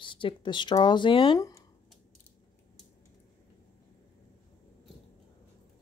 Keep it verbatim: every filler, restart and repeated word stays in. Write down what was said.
Stick the straws in.